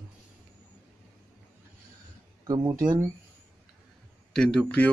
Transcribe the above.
Kemudian Dendrobium